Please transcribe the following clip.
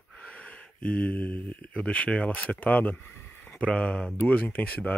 E eu deixei ela setada para duas intensidades.